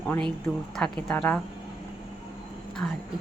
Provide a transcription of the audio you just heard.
অনেক দূর থাকে তারা। আর।